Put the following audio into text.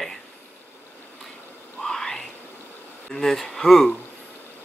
Why? And there's who.